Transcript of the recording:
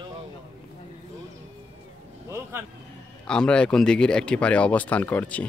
আমরা এখন দিঘির একটি পাড়ে অবস্থান করছি।